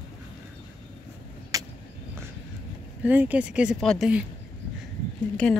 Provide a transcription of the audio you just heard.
पता नहीं कैसे कैसे पौधे हैं जिनके।